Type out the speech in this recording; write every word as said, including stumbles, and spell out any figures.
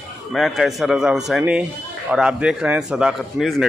मैं कैसर रज़ा हुसैनी और आप देख रहे हैं सदाकत न्यूज़ नेटवर्क।